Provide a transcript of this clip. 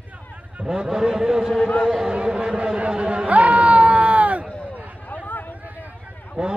ରେଫରିଙ୍କ ସହିତ ଆର୍ଗୁମେଣ୍ଟ କରିପାରିବେ ନାହିଁ।